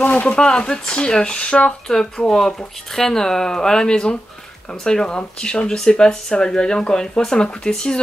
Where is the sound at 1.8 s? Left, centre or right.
Centre.